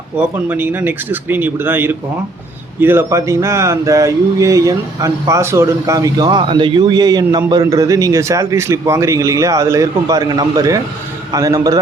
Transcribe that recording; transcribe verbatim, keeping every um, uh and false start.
Open பண்ணிங்கன்னா next screen இப்படி தான் இருக்கும். இதில் பார்த்தீங்கன்னா அந்த யூஏஎன் அண்ட் பாஸ்வேர்டுன்னு காமிக்கும். அந்த யூஏஎன் நம்பருன்றது நீங்கள் சேலரி ஸ்லிப் வாங்குறீங்க இல்லைங்களா, அதில் இருக்கும் பாருங்கள் நம்பரு. அந்த நம்பர் தான்.